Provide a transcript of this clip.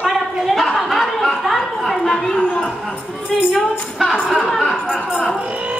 Para poder apagar los dardos del maligno. Señor, ayúdame, por favor.